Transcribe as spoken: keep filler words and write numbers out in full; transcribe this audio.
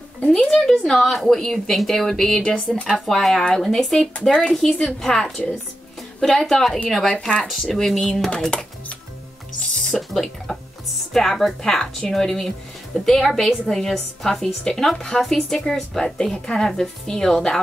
And these are just not what you'd think they would be, just an F Y I. When they say they're adhesive patches, but I thought, you know, by patch we mean like, like a fabric patch, you know what I mean? But they are basically just puffy stick, not puffy stickers, but they kind of have the feel, the